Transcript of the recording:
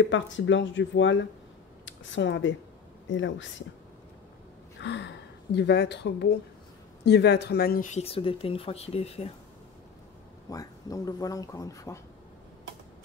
Les parties blanches du voile sont lavées. Et là aussi. Il va être beau. Il va être magnifique ce DP une fois qu'il est fait. Ouais, donc le voilà encore une fois.